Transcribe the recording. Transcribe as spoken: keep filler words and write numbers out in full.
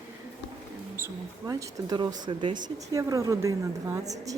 Можемо побачити, дорослий десять євро, родина двадцять.